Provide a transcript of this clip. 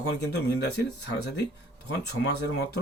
তখন কিন্তু মীন রাশির সাড়ে সাতি তখন 6 মাসের মাত্র।